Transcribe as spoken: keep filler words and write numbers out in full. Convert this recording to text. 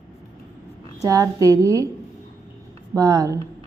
ચાર તેરી બાર.